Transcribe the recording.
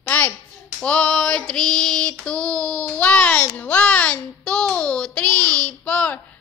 5, 4, 3, 2, 1. 1, 2, 3, 4.